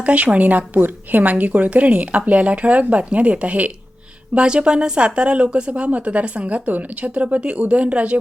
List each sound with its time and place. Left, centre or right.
0.0 s speech: right